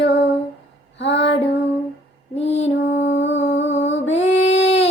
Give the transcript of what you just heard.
ಹಾಡು ನೀನು.